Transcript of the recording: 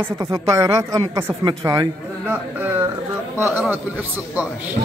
بواسطة الطائرات أم قصف مدفعي؟ لا، بالطائرات بالاف 16.